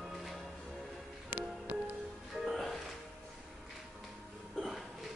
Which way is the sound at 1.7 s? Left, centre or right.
Right.